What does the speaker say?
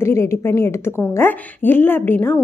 Ready பண்ணி எடுத்துக்கோங்க. இல்லை அப்படின்னா